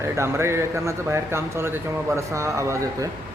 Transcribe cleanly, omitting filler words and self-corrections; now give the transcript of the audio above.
डांबरीकरणाचं बाहेर काम चालू आहे, त्याच्यामुळे बराचसा आवाज येतोय.